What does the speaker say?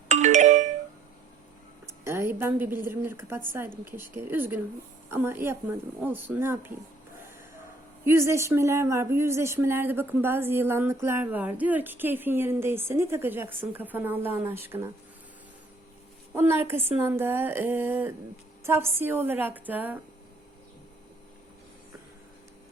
Ay, ben bir bildirimleri kapatsaydım keşke. Üzgünüm ama yapmadım. Olsun, ne yapayım. Yüzleşmeler var. Bu yüzleşmelerde bakın bazı yılanlıklar var. Diyor ki keyfin yerindeyse ne takacaksın kafana Allah'ın aşkına. Onun arkasından da tavsiye olarak da.